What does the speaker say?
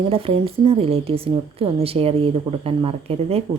നിങ്ങളുടെ ഫ്രണ്ട്സിനും റിലേറ്റീവ്സിനും ഒക്കെ ഒന്ന് ഷെയർ ചെയ്ത് കൊടുക്കാൻ മറക്കരുതേ.